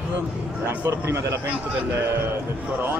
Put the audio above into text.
Ancora prima dell'avvento del corona.